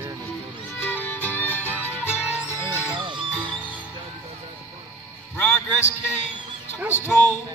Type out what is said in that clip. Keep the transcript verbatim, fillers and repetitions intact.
Progress came, took its toll.